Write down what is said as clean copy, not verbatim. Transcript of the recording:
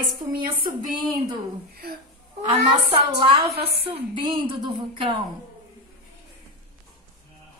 Espuminha subindo. A nossa lava subindo do vulcão.